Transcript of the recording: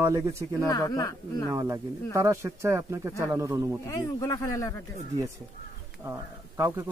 লেগেছে কিনা বা নেওয়া লাগেনি? তারা স্বেচ্ছায় আপনাকে চালানোর অনুমতি দিয়েছে। কাউকে।